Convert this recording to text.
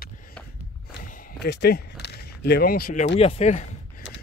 Que este le voy a hacer.